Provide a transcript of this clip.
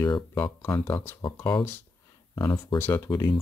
Block contacts for calls, and of course that would